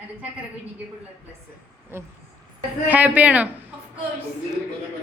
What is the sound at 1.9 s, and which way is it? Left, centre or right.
Speech, right.